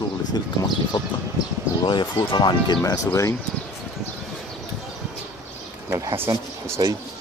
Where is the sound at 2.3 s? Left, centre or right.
Left.